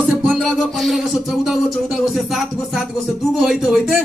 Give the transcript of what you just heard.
से 15 गो, 15 गो से 14 गो, 14 गो से 7 गो, 7 गो से 2 गो होते होते।